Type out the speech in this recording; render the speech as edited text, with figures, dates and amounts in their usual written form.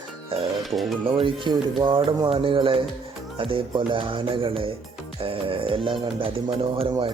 പോകുന്ന വഴിക്ക് ഒരുപാട് മാനുകളെ, അതേപോലെ ആനകളെ എല്ലാം കണ്ട് അതിമനോഹരമായി.